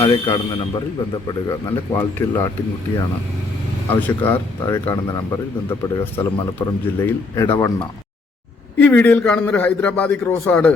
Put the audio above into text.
താഴെ കാണുന്ന നമ്പറിൽ ബന്ധപ്പെടുക. നല്ല ക്വാളിറ്റിയുള്ള ആട്ടിൻകുട്ടിയാണ്. ആവശ്യക്കാർ താഴെ കാണുന്ന നമ്പറിൽ ബന്ധപ്പെടുക. സ്ഥലം മലപ്പുറം ജില്ലയിൽ എടവണ്ണ. ഈ വീഡിയോയിൽ കാണുന്നൊരു ഹൈദരാബാദി ക്രോസ് ആട്.